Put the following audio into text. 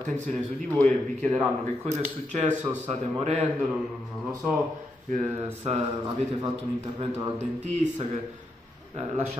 Attenzione su di voi e vi chiederanno che cosa è successo, state morendo, non lo so, avete fatto un intervento dal dentista, che lasciate.